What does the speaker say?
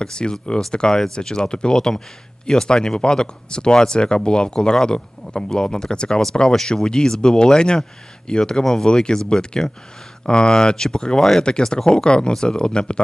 Таксі стикається чи з автопілотом. І останній випадок, ситуація, яка була в Колорадо. Там була одна така цікава справа, що водій збив оленя і отримав великі збитки. Чи покриває таке страховка? Ну, це одне питання.